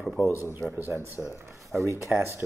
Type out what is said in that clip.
Proposals represents a recast.